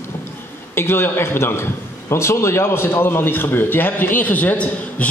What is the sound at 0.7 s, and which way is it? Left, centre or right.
A man's voice, left.